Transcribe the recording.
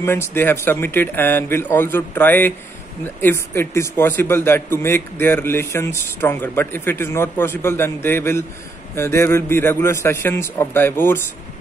They have submitted and will also try, if it is possible, that to make their relations stronger. But if it is not possible, then there will be regular sessions of divorce.